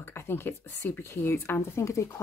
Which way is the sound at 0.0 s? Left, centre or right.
Left.